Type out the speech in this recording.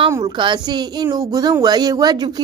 Maamulkaasi inuu gudan waayey waajibkii.